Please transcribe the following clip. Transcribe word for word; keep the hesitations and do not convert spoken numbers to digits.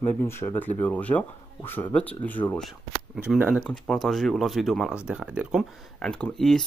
ما بين شعبة البيولوجيا وشعبة الجيولوجيا. نتمنى انكم تبارطاجيو la vidéo مع الأصدقاء ديالكم. عندكم اي.